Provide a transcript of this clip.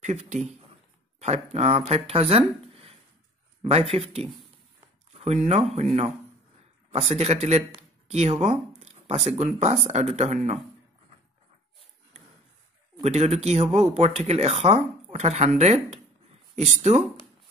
50, 5000 by 50, শূন্য শূন্য, পাঁচেদি কাটিলে কি হ'ব? পাঁচ এক গুণ পাঁচ আৰু দুটা শূন্য। গতিকে এইটো কি হ'ব? ওপৰত থাকিল 100, অৰ্থাৎ 100 is two.